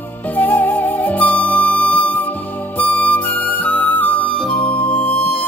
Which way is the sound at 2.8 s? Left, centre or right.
Left.